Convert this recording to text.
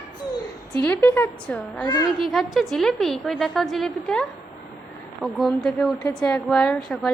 জিলেপি খাচ্ছ? আর তুমি কি খাচ্ছ? জিলেপি? কই দেখাও জিলেপিটা। ও ঘুম থেকে উঠেছে একবার সকাল।